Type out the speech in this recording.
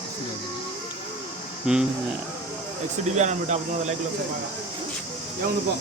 XDV అని పెట్టి అప్పుడు లైక్లు వస్తాయి బాగా. ఏముంది పో.